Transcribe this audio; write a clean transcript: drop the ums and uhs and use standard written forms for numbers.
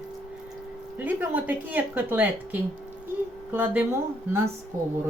Ліпимо такі, як котлетки, і кладемо на сковороду.